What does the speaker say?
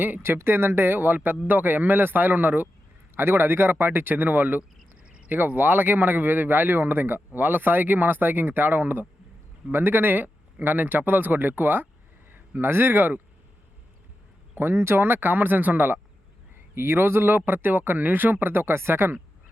చెప్తే ఏంటంటే వాళ్ళు పెద్ద ఒక ఎమ్మెల్యే స్థాయిలో ఉన్నారు, అది కూడా అధికార పార్టీకి చెందిన వాళ్ళు. ఇక వాళ్ళకి మనకి వాల్యూ ఉండదు, ఇంకా వాళ్ళ స్థాయికి మన స్థాయికి ఇంక తేడా ఉండదు. అందుకని ఇంకా నేను చెప్పదలుచుకోవట్లేదు ఎక్కువ. నజీర్ గారు కొంచెం అన్న కామన్ సెన్స్ ఉండాలి. ఈ రోజుల్లో ప్రతి ఒక్క నిమిషం, ప్రతి ఒక్క సెకండ్.